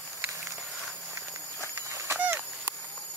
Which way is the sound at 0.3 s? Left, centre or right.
Right.